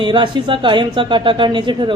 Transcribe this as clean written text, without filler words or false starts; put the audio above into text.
राशीचा कायमचा काटा काढण्याचे ठरवले.